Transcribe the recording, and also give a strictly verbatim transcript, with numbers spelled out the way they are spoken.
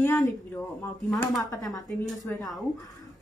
ကနေပြီးတော့မောင်ဒီမှာတော့မှပတ်သက်မှာတင်ပြီးမဆွဲထားဘူး။